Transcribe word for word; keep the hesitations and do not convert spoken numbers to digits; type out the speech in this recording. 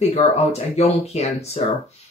Figure out a young Cancer.